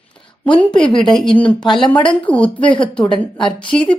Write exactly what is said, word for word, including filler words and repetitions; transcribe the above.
முன்பை விட இன்னும் பல மடங்கு உத்வேகத்துடன் நற்செய்தி.